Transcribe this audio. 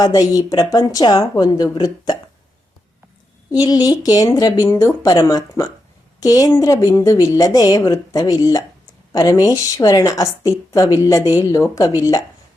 ಈ ಪ್ರಪಂಚ ಒಂದು ವೃತ್ತ. ಇಲ್ಲಿ ಕೇಂದ್ರ ಬಿಂದು ಪರಮಾತ್ಮ. ಕೇಂದ್ರ ಬಿಂದುವಿಲ್ಲದೆ ವೃತ್ತವಿಲ್ಲ. ಪರಮೇಶ್ವರನ ಅಸ್ತಿತ್ವವಿಲ್ಲದೆ ಲೋಕವಿಲ್ಲ.